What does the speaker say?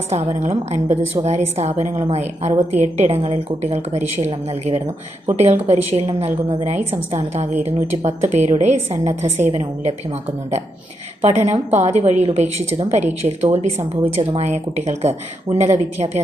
സ്ഥാപനങ്ങളും 50 സ്വകാര്യ സ്ഥാപനങ്ങളുമായി 68 ഇടങ്ങളിൽ കുട്ടികൾക്ക് പരിശീലനം നൽകി വരുന്നു. കുട്ടികൾക്ക് പരിശീലനം നൽകുന്നതിനായി സംസ്ഥാനത്താകെ 210 പേരുടെ സന്നദ്ധ സേവനവും ലഭ്യമാക്കുന്നുണ്ട്. പഠനം പാതി വഴിയിൽ ഉപേക്ഷിച്ചതും പരീക്ഷയിൽ തോൽവി സംഭവിച്ചതുമായ കുട്ടികൾക്ക് ഉന്നത വിദ്യാഭ്യാസ.